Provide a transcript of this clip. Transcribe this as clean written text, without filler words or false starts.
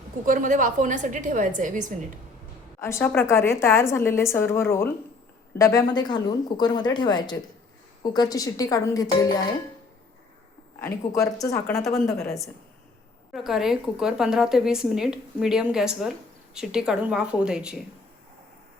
कुकरमध्ये वाफवण्यासाठी ठेवायचं आहे 20 मिनिट. अशा प्रकारे तयार झालेले सर्व रोल डब्यामध्ये घालून कुकरमध्ये ठेवायचे. कुकरची शिट्टी काढून घेतलेली आहे आणि कुकरचं झाकण आता बंद करायचं आहे. प्रकारे कुकर 15 ते 20 मिनिट मीडियम गॅसवर शिट्टी काढून वाफ होऊ द्यायची.